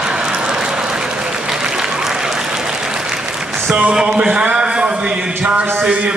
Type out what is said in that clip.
So on behalf of the entire city of